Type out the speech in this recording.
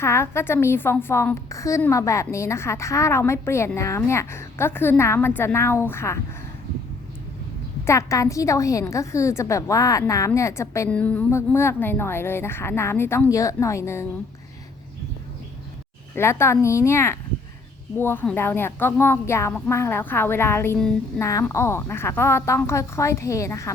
คะก็จะมีฟองๆขึ้นมาแบบนี้นะคะ ถ้าเราไม่เปลี่ยนน้ำเนี่ยก็คือน้ำมันจะเน่าค่ะ จากการที่เราเห็นก็คือจะแบบว่าน้ำเนี่ยจะเป็นเมือกๆหน่อยๆเลยนะคะ น้ำนี่ต้องเยอะหน่อยนึง แล้วตอนนี้เนี่ย บัวของเราเนี่ยก็งอกยาวมากๆแล้วค่ะ เวลารินน้ำออกนะคะ ก็ต้องค่อยๆเทนะคะ